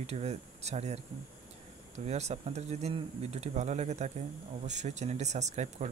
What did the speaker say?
ইউটিউবে ছাড়ি আর কি। তো ভিউয়ার্স, আপনাদের যদি ভিডিওটি ভালো লেগে থাকে অবশ্যই চ্যানেলটি সাবস্ক্রাইব করবেন।